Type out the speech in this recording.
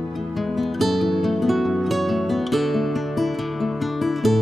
(no speech)